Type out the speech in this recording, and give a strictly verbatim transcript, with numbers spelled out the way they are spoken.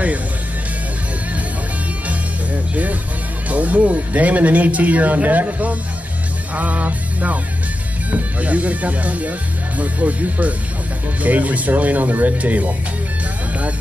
Your hands here. Don't move. Damon and E T, you're on deck. Uh, no. Are you gonna cap thumb? Yes. I'm gonna close you first. Okay. Cage and Sterling on the red table. Back.